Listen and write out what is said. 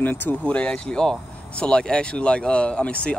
Into who they actually are. So like actually like I mean see.